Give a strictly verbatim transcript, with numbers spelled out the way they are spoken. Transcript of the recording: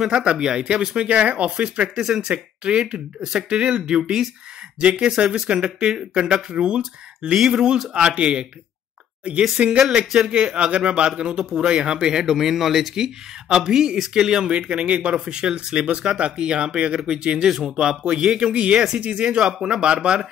में था तभी आई थी। अब इसमें क्या है, office practice and secretariat secretarial duties, J K service conducted conduct rules, leave rules, R T I act. ये सिंगल लेक्चर के अगर मैं बात करूं तो पूरा यहाँ पे है डोमेन नॉलेज की। अभी इसके लिए हम वेट करेंगे एक बार ऑफिशियल सिलेबस का, ताकि यहाँ पे अगर कोई चेंजेस हो तो आपको ये, क्योंकि ये ऐसी चीजें हैं जो आपको ना बार बार।